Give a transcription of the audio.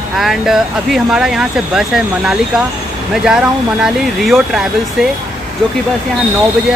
And अभी हमारा यहाँ से बस है मनाली का। मैं जा रहा हूँ मनाली रियो ट्रैवल से, जो कि बस यहाँ 9 बजे।